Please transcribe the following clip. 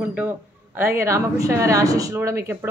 ఉంటూ, అలాగే రామకృష్ణ గారి ఆశీస్సులు కూడా మీకు ఎప్పుడు.